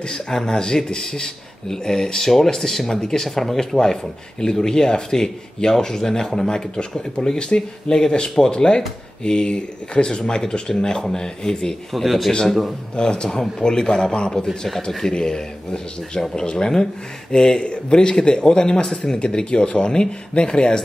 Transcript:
Της αναζήτησης σε όλες τις σημαντικές εφαρμογές του iPhone. Η λειτουργία αυτή, για όσους δεν έχουν Macintosh υπολογιστή, λέγεται Spotlight. Οι χρήστες του Macintosh την έχουν ήδη το 2%. Το πολύ παραπάνω από 2%, κύριε, δεν ξέρω πώς σας λένε. Βρίσκεται όταν είμαστε στην κεντρική οθόνη, δεν χρειάζεται.